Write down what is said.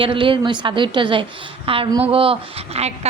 লিয়ে মুই ছাদে উঠতে যাই। আর মুগো একটা।